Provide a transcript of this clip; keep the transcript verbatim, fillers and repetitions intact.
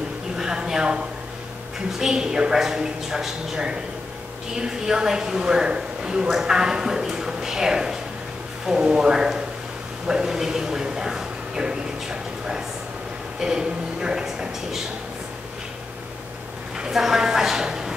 You have now completed your breast reconstruction journey. Do you feel like you were you were adequately prepared for what you're living with now, your reconstructed breast? Did it meet your expectations? It's a hard question.